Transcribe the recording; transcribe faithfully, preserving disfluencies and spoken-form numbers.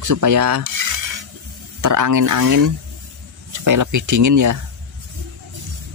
Supaya terangin-angin, supaya lebih dingin ya.